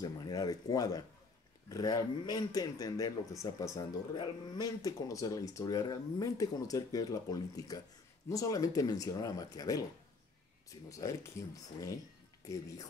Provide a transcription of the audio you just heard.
De manera adecuada, realmente entender lo que está pasando, realmente conocer la historia, realmente conocer qué es la política. No solamente mencionar a Maquiavelo, sino saber quién fue, qué dijo.